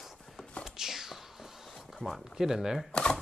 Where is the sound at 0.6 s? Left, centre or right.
Centre.